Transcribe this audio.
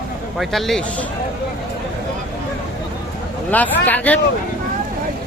45 last target.